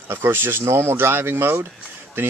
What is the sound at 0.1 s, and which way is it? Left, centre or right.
Speech, right.